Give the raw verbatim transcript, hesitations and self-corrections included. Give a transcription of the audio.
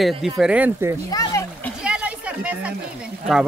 Diferente. Mira, ve, hielo y cerveza aquí, ve.